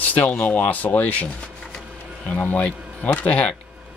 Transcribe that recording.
Still no oscillation. And I'm like, what the heck?